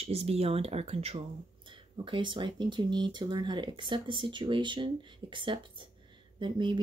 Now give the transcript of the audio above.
Is beyond our control. Okay, so I think you need to learn how to accept the situation, accept that maybe